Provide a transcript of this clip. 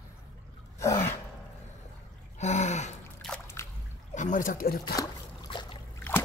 한 마리 잡기 어렵다.